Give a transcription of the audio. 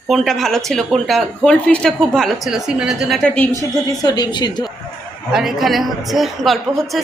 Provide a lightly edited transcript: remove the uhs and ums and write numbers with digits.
কোনটা ভালো ছিল কোনটা, হোল ফিশটা খুব ভালো ছিল। সিমরানের জন্য একটা ডিম সিদ্ধ দিচ্ছে, ডিম সিদ্ধ। আর এখানে হচ্ছে গল্প হচ্ছে।